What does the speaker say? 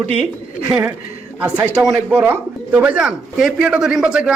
আর সাইজটা অনেক বড়। তো ভাইজান, এই পিয়াটা তো ডিম বাচ্চা।